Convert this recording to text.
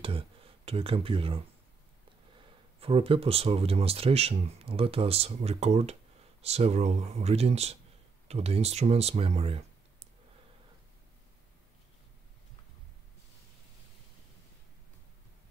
To a computer. For a purpose of demonstration, let us record several readings to the instrument's memory.